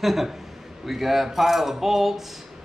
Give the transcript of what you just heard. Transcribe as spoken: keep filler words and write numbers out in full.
We got a pile of bolts.